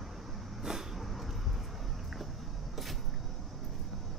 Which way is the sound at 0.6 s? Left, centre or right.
Centre.